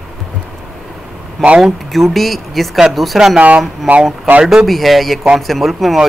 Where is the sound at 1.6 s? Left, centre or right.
Centre.